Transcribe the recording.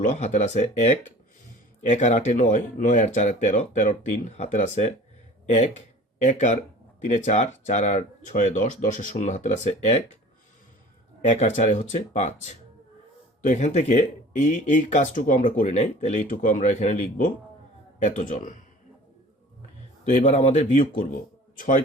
হাতের আছে 1, 1 আর 8-এ 9, 9 আর 4-এ 13, 13 3 হাতের আছে 1, 1 আর 3-এ 4, 4 আর 6-এ 10, 10-এর 0 হাতের আছে 1, 1 আর 4-এ হচ্ছে 5। তো এখান থেকে এই কাজটুকু আমরা করে নেই, তাহলে এইটুকু আমরা এখানে লিখব এতজন। তো এবার আমাদের বিয়োগ করব, 6।